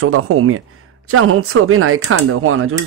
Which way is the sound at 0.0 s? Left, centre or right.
Right.